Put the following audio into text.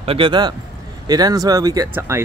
Look at that. It ends where we get to ice.